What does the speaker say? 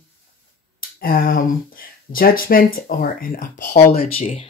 Judgment or an apology.